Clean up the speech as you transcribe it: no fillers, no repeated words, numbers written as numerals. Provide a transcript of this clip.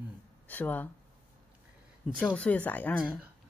是吧？你觉睡咋样啊？